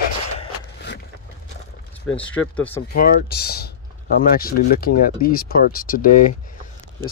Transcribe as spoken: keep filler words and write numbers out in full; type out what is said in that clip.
It's been stripped of some parts. I'm actually looking at these parts today. This